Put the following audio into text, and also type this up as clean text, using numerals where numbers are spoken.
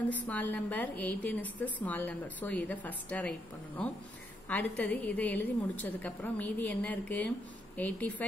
வந்து small number? 18 is the small number. So இதை ஃபஸ்ட்டாக ரைட் பண்ணணும். அடுத்தது இதை எழுதி முடிச்சதுக்கப்புறம் மீதி என்ன இருக்குது? 85.